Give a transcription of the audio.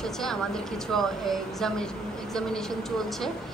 এসেছে, আমাদের কিছু এক্সামিনেশন চলছে।